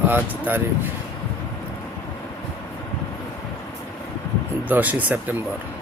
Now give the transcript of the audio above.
আজ তারিখ 10ই সেপ্টেম্বর।